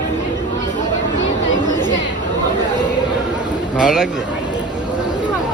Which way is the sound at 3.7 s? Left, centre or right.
Centre.